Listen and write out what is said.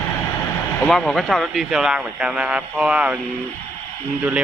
ผมว่าผมก็ชอบรถดีเซลรางเหมือนกันนะครับ เพราะว่ามันดูเร็ว